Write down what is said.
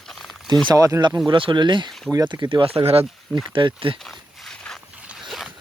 3, 3:15ला आपण गुरं सोडलेली. बघूया आता किती वाजता घरात निघतायत ते.